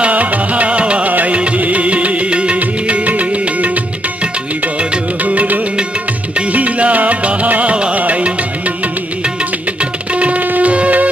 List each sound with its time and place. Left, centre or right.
0.0 s music: right
1.1 s music: right
5.2 s music: right
10.1 s music: right
10.4 s music: right
10.7 s music: right